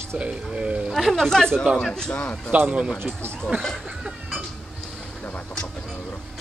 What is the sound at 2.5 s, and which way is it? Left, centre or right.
Speech, right.